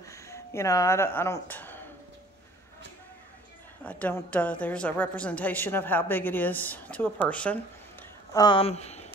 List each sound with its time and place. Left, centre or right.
0.0 s speech: centre
3.8 s a woman's voice: centre
8.3 s speech: centre